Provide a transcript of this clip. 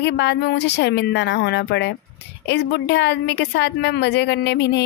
बाद में मुझे शर्मिंदा ना होना पड़े। इस बुढ़े आदमी के साथ मैं मज़े करने भी नहीं।